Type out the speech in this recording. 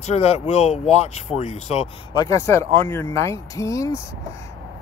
That will watch for you. So like I said, on your 19s,